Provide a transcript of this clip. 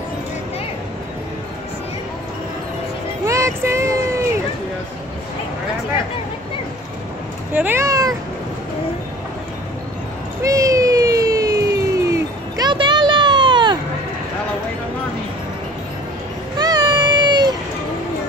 Lexi! There she is. Right there. Here they are. Whee! Go Bella! Bella, wave at mommy. Hi!